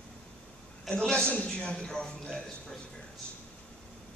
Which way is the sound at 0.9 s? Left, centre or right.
Centre.